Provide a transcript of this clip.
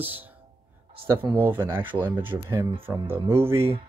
Steppenwolf, an actual image of him from the movie.